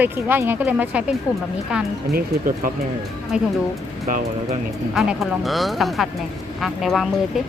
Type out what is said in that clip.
ยคิดว่าอย่างไงก็เลยมาใช้เป็นปุ่มแบบนี้กัน อันนี้คือตัวท็อปแน่เลย ทำไมถึงรู้ เบาแล้วก็เนี่ย อ่ะไหนขอลองสัมผัสหน่อยอ่ะไหนวางมือสิ